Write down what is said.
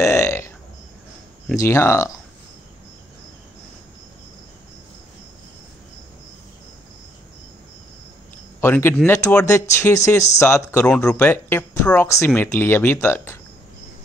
है। जी हाँ, और इनके नेटवर्थ है 6 से 7 करोड़ रुपए अप्रॉक्सीमेटली अभी तक।